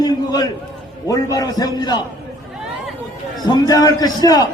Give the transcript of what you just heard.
대한민국을 올바로 세웁니다. 성장할 것이냐?